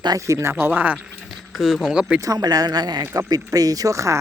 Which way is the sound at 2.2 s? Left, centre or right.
Right.